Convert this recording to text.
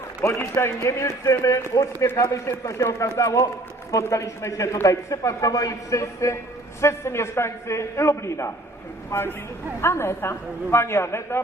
Bo dzisiaj nie milczymy, uśmiechamy się, co się okazało. Spotkaliśmy się tutaj przypadkowo i wszyscy mieszkańcy Lublina. Pani Aneta. Pani Aneta.